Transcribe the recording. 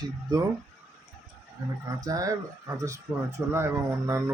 সিদ্ধ, এখানে কাঁচা কাঁচা ছোলা এবং অন্যান্য।